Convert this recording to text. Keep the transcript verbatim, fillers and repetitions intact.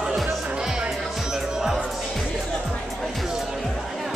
Better flowers.